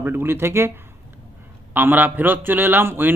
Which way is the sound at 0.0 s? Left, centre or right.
Right.